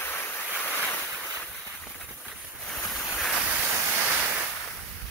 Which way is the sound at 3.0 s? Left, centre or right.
Centre.